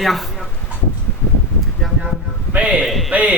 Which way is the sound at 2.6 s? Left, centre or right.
Right.